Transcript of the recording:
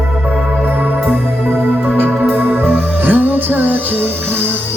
แล้วเธอจะกลับ